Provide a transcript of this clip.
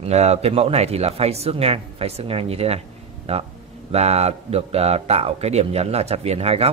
Cái mẫu này thì là phay xước ngang, phay xước ngang như thế này. Đó. Và được tạo cái điểm nhấn là chặt viền hai góc.